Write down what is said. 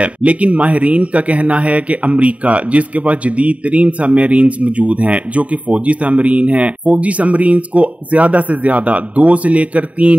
लेकिन माहिरीन का कहना है कि अमेरिका, जिसके पास जदीद तरीन सबमरीन्स मौजूद हैं जो कि फौजी सबमरीन हैं, फौजी सबमरीन्स को ज्यादा से ज्यादा 2 से लेकर 3